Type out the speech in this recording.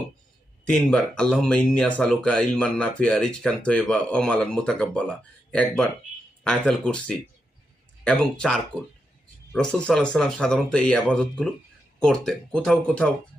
তিনবার আল্লাহুম্মা ইন্নী আসআলুকা ইলমান নাফিয়া রিজকান তয়্যিবা ওয়া আমালান মুতাকাব্বালা, একবার আয়াতুল কুরসি এবং চারকুল। রসুল সাল্লাল্লাহু আলাইহি সাল্লাম সাধারণত এই আবাদতগুলো করতেন। কোথাও কোথাও